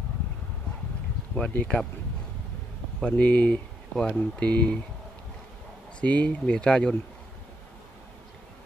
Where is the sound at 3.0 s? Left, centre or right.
Centre.